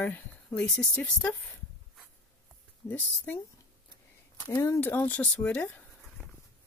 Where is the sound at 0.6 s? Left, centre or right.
Centre.